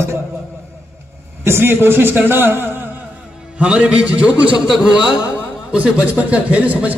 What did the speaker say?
इसलिए कोशिश करना, हमारे बीच जो कुछ अब तक हुआ उसे बचपन का खेल समझ।